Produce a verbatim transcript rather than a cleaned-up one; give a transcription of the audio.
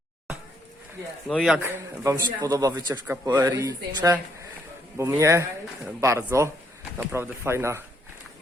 No i jak wam się podoba wycieczka po Erice? Bo mnie bardzo. Naprawdę fajna.